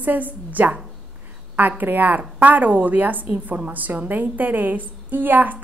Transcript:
Ya a crear parodias, información de interés y hasta